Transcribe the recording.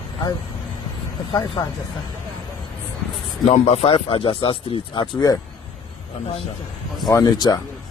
5 Ajasa. Number 5 Ajasa Street. At where? Onitsha.